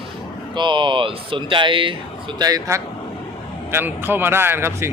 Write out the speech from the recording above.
ก็สนใจทัก กันเข้ามาได้นะครับสิ่ง